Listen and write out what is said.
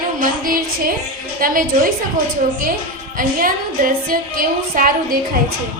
મંદિર છે. તમે જોઈ શકો છો કે અહીંયાનું દ્રશ્ય કેવું સારું દેખાય છે.